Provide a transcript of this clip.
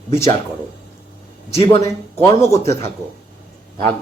বিচার করো। জীবনে কর্ম করতে থাকো। ভাগ্য।